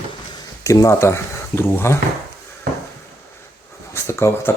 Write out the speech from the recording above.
Кімната друга. Ось така.